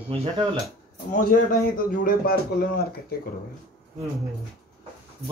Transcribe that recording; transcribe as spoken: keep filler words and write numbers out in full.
ମଝିଆଟା ବାଲା? ମଝିଆଟା ହିଁ ତ ଯୁଡ଼େ ପାର କଲେନ, ଆର୍ କେତେ କରବେ? ହୁଁ ହୁଁ।